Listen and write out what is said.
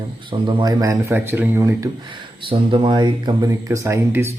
സ്വന്തമായി മാനുഫാക്ചറിങ് യൂണിറ്റും സ്വന്തമായി കമ്പനിക്ക് സയൻറ്റിസ്റ്റ്.